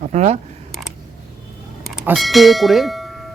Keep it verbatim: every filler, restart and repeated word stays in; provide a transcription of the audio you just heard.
আপনারা আস্তে করে।